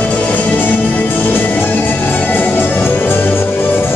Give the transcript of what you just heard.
(no speech)